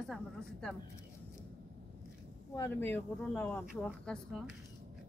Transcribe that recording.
Rositaman. Warmiyuq runawanpas waq kasqa.